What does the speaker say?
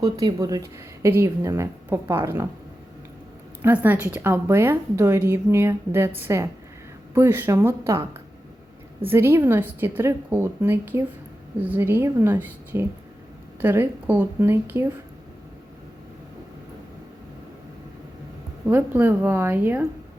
Кути будуть рівними попарно. А значить, АБ дорівнює ДЦ. Пишемо так. З рівності трикутників випливає,